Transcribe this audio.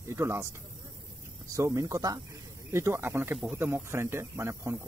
এইটো লাষ্ট। চ' মেইন কথা এইটো, আপোনালোকে বহুতে মোক ফ্ৰেণ্ডে মানে ফোন।